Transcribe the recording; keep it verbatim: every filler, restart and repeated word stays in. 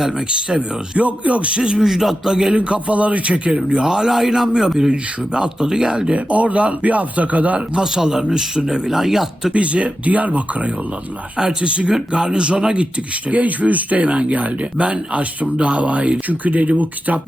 Gelmek istemiyoruz. Yok yok siz Müjdat'la gelin kafaları çekelim diyor. Hala inanmıyor. Birinci şube atladı geldi. Oradan bir hafta kadar masaların üstünde filan yattık. Bizi Diyarbakır'a yolladılar. Ertesi gün garnizona gittik işte. Genç bir üsteğmen geldi. Ben açtım davayı. Çünkü dedi bu kitap